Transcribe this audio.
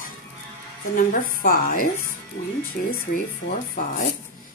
The number 5. 1, 2, 3, 4, 5.